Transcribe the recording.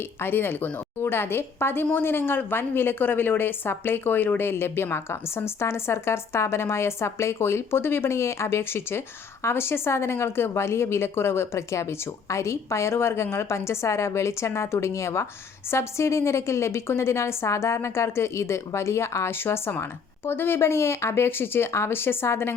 അരി നൽകുന്നു. കൂടാതെ 13 ഇനങ്ങൾ വൻ വിലക്കുറവിലൂടെ സപ്ലൈകോയിലൂടെ ലഭ്യമാക്കാം. സംസ്ഥാന സർക്കാർ സ്ഥാപനമായ സപ്ലൈകോയിൽ പൊതുവിപണിയെ അപേക്ഷിച്ച് അവശ്യ സാധനങ്ങൾക്ക് വലിയ വിലക്കുറവ് പ്രഖ്യാപിച്ചു. അരി, പയറുവർഗ്ഗങ്ങൾ, പഞ്ചസാര, വെളിച്ചെണ്ണ തുടങ്ങിയവ സബ്സിഡി നിരക്കിൽ ലഭിക്കുന്നതിനാൽ സാധാരണക്കാർക്ക് ഇത് വലിയ ആശ്വാസമാണ്. പൊതുവിപണിയെ അപേക്ഷിച്ച് അവശ്യ സാധനങ്ങൾ.